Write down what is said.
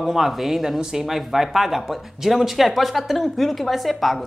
Alguma venda, não sei, mas vai pagar. Dinamo de Kiev, pode ficar tranquilo que vai ser pago.